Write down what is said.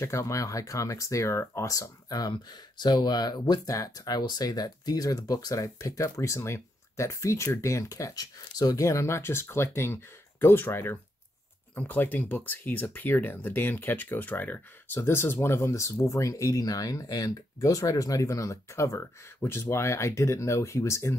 Check out Mile High Comics. They are awesome. So with that, I will say that these are the books that I picked up recently that feature Dan Ketch. So again, I'm not just collecting Ghost Rider. I'm collecting books he's appeared in, the Dan Ketch Ghost Rider. So this is one of them. This is Wolverine 89, and Ghost Rider's not even on the cover, which is why I didn't know he was in